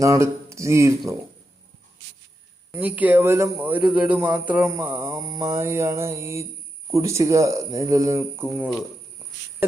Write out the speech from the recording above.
നടത്തിയിരുന്നു. ഇനി കേവലം ഒരു ഗഡു മാത്രമായാണ് ഈ കുടിശ്ശിക നിലനിൽക്കുന്നത്.